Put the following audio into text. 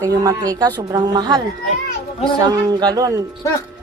Yung mantika, sobrang mahal. Isang galon.